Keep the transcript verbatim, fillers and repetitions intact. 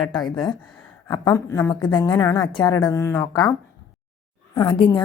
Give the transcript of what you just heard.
കേട്ടോ ഇത്. അപ്പം നമുക്കിതെങ്ങനെയാണ് അച്ചാറിടുന്നതെന്ന് നോക്കാം. ആദ്യം ഞാൻ.